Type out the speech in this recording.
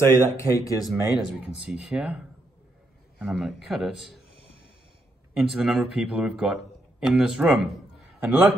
So that cake is made, as we can see here, and I'm going to cut it into the number of people we've got in this room. And luck.